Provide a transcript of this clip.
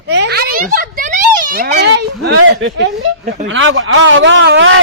అరే వద్దులే.